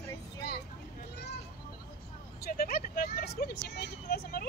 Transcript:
Что, давай тогда раскрутимся и поедем туда за мороженым.